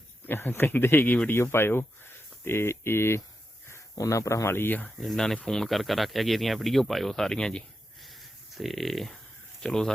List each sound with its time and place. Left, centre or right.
0.3 s speech: left
3.9 s speech: left
4.9 s speech: centre
8.0 s a sound: centre
9.6 s speech: centre